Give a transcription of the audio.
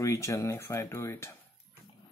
Region if I do it.